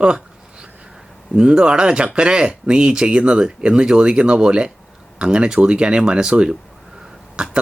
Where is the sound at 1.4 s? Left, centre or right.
Centre.